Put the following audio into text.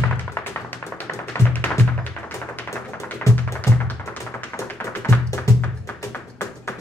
(no speech)